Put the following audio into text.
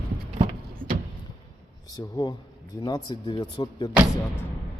Всього 12 950.